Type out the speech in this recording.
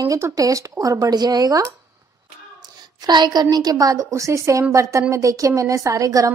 तो टेस्ट और बढ़ जाएगा। फ्राई करने के बाद उसी सेम बर्तन में देखिए मैंने सारे गरम